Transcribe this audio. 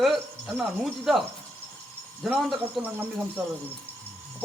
ಎನ್ನ ನೂಜಿದ ಜನಾಂದ ಕರ್ತನ ನಂಬಿ ಸಂಸಾರ.